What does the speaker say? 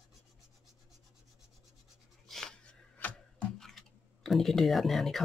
And you can do that in any colour.